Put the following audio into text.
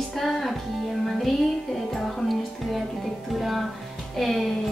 Aquí en Madrid, trabajo en un estudio de arquitectura.